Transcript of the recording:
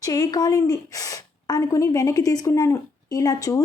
చేయి కాలింది అనుకుని వెనక్కి తీసుకున్నాను. ఇలా.